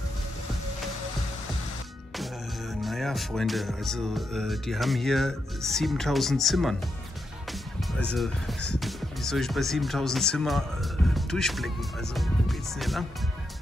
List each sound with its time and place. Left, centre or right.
2.7 s music: centre
8.0 s music: centre
8.7 s speech: centre